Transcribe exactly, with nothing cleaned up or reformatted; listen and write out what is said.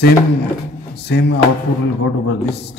Same, same output will got over this.